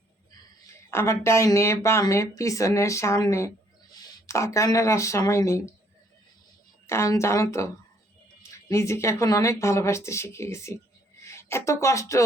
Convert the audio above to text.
আমার ডাইনে বামে পিছনে সামনে তাকানোর আর সময় নেই। কারণ জানো তো, নিজেকে এখন অনেক ভালোবাসতে শিখে গেছি। এত কষ্ট।